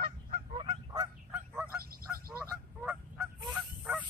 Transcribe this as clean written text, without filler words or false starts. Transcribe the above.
(no speech)